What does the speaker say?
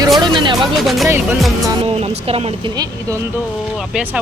ಈ ರೋಡಿಗೆ ನಾನು ಯಾವಾಗಲೂ ಬಂದರೆ ಇಲ್ಲಿ ಬಂದು ನಾನು ನಮಸ್ಕಾರ ಮಾಡ್ತೀನಿ. ಇದೊಂದು ಅಭ್ಯಾಸ.